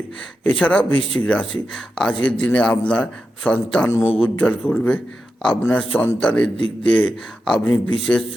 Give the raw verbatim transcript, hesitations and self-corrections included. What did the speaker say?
এছাড়া বৃশ্চিক রাশি, আজকের দিনে আপনার সন্তান মুখ উজ্জ্বল করবে। আপনার সন্তানের দিক দিয়ে আপনি বিশেষ।